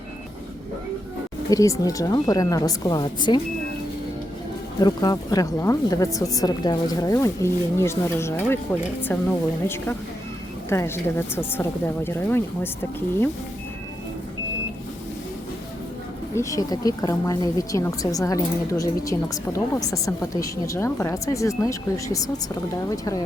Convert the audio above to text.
Різні джемпери на розкладці. Рукав реглан 949 гривень і є ніжно-рожевий колір. Це в новиночках. Теж 949 гривень. Ось такі. І ще такий карамельний відтінок. Це взагалі мені дуже відтінок сподобався. Симпатичні джемпери, а це зі знижкою 649 гривень.